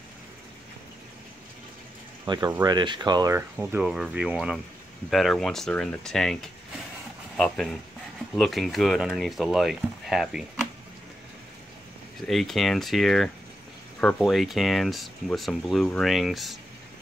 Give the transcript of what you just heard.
Like a reddish color. We'll do a review on them better once they're in the tank, up and looking good underneath the light. Happy. These acans here, purple acans with some blue rings.